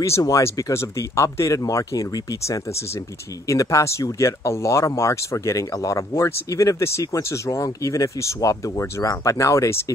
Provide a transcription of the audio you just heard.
Reason why is because of the updated marking and repeat sentences in PTE. In the past, you would get a lot of marks for getting a lot of words, even if the sequence is wrong, even if you swap the words around. But nowadays, if